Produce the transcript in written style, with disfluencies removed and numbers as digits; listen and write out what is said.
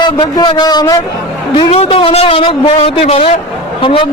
দেখতে পাই অনেক দীর্ঘ তো মানে অনেক বড় হতে পারে। আমরা।